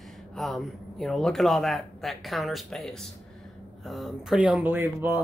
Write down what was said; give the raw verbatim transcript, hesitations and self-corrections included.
Um, you know, look at all that, that counter space. Um, pretty unbelievable.